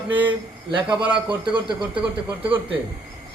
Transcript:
আপনি লেখাপড়া করতে করতে করতে করতে করতে করতে।